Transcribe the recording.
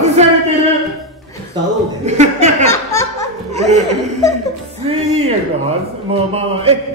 されてる。だろうね。水学はまあまあまあ、え。